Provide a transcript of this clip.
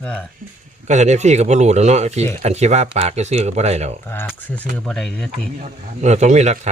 เออ ก็สัน FC ก็บ่รู้แล้วเนาะ ที่อันที่ว่าปากซื่อๆก็บ่ได้แล้ว ปากซื่อๆบ่ได้เลยติ เออ ต้องมีหลักฐาน